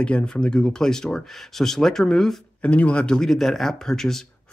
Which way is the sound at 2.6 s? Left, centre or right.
Left.